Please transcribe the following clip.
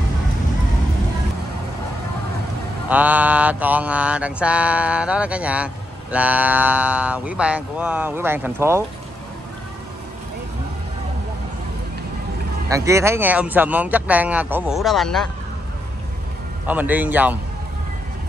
Còn đằng xa đó, đó cả nhà là ủy ban của ủy ban thành phố. Đằng kia thấy nghe sùm không, chắc đang cổ vũ đá banh đó. Thôi mình đi một vòng.